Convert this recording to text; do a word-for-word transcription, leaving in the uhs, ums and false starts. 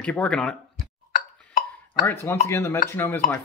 Keep working on it. All right, so once again, the metronome is my